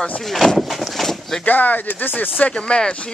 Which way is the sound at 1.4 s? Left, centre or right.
Left.